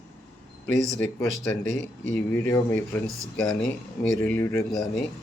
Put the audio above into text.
Please request అండి, ఈ video మీ friends కానీ మీ రిలేటివ్ కానీ.